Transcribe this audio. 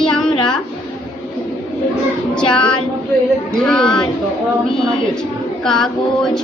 আমরা চাল, ধান, বীজ, কাগজ।